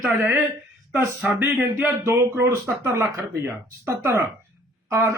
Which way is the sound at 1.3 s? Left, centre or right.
Right.